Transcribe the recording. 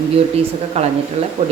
ഇമ്പ്യൂരിറ്റീസൊക്കെ കളഞ്ഞിട്ടുള്ള പൊടി.